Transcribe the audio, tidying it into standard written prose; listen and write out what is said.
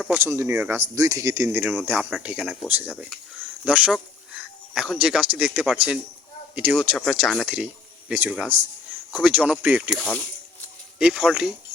পছন্দনীয় গাছ 2 থেকে 3 দিনের মধ্যে আপনার ঠিকানায় পৌঁছে যাবে। দর্শক, এখন যে গাছটি দেখতে পাচ্ছেন এটি হচ্ছে আপনার চায়না 3 লিচুর গাছ। খুবই জনপ্রিয় একটি ফল। এই ফলটি